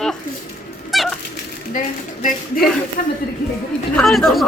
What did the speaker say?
네, 이렇게 하면 드릴게요.